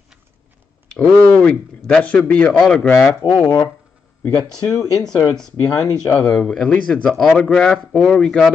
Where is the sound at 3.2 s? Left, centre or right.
Left.